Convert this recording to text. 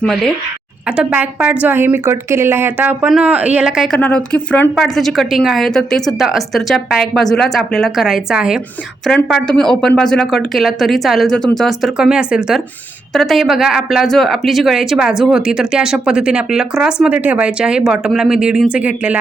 मध्ये. आता back part जो आहे मी कट केलेला आहे. आता आपण याला काय करणार आहोत की फ्रंट पार्टचं जे कटिंग आहे तर ते सुद्धा अस्तरच्या बॅक बाजूलाच आपल्याला करायचं आहे. फ्रंट पार्ट तुम्ही ओपन बाजूला कट केला तरी चालेल, जर तुमचं अस्तर कमी असेल तर. तर आता हे बघा, आपली जी गळ्याची बाजू होती तर ती अशा पद्धतीने आपल्याला क्रॉसमध्ये ठेवायची आहे. बॉटमला मी 1.5 इंच घेतलेला.